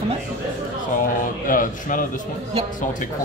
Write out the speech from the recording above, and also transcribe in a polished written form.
So, Schmeller, this one? Yep. So I'll take 4.